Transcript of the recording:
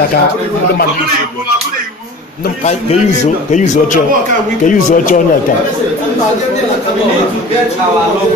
Aka ndị mmadụ ka eyuzu oche onye ka. We need to get our.